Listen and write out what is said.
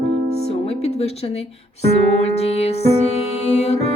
Сьомий підвищений. Соль, дієз, сі, ре.